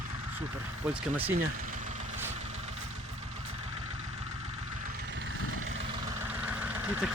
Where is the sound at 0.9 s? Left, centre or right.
Centre.